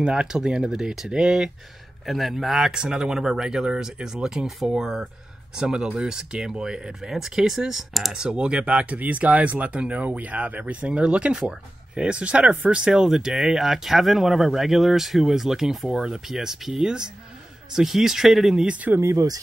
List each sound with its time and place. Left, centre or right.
0.0 s speech: centre
2.7 s speech: centre
8.1 s speech: centre
18.7 s speech: right
18.9 s speech: right